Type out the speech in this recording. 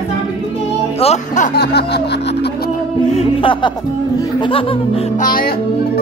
Sabi ko to! Oh. Ayaw.